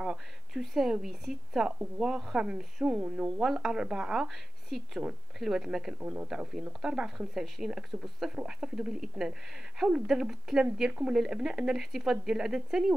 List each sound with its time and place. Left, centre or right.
0.0 s a sound: centre
1.0 s speech: centre
3.4 s speech: centre
5.9 s speech: right
6.8 s speech: centre
8.5 s speech: centre
10.9 s speech: right
11.1 s speech: centre